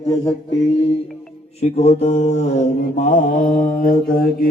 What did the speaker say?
શક્તિ શિકોતર માત.